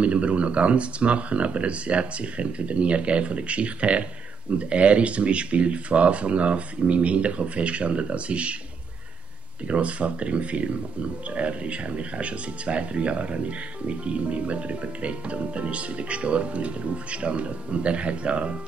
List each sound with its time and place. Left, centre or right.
0.0 s speech: right
9.7 s speech: right